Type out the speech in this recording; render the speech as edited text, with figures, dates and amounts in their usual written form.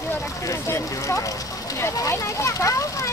Der Teig.